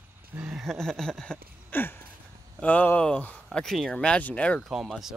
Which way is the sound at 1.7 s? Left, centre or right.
Left.